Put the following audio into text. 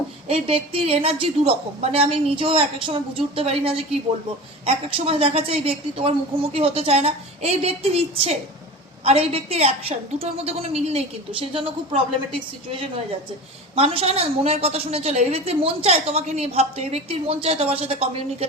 এই ব্যক্তির এনার্জি দুরকম, মানে আমি নিজেও এক এক সময় বুঝে উঠতে পারি না যে কি বলবো। এক এক সময় দেখা যাচ্ছে এই ব্যক্তি তোমার মুখোমুখি হতে চায় না। এই ব্যক্তির ইচ্ছে আর এই ব্যক্তির অ্যাকশন দুটোর মধ্যে কোনো মিল নেই কিন্তু, সেই জন্য খুব প্রবলেমেটিক সিচুয়েশন হয়ে যাচ্ছে। মানুষ হয় না মনের কথা শুনে চলে, এই ব্যক্তির মন চায় তোমাকে নিয়ে ভাবতে, এই ব্যক্তির মন চায় তোমার সাথে কমিউনিকেট।